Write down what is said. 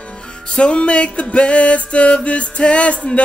So make the best of this test and